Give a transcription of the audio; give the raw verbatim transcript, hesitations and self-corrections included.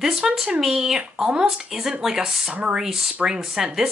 This one to me almost isn't like a summery spring scent. This